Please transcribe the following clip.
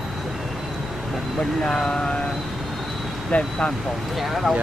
Bùng binh lên Tam Phùng.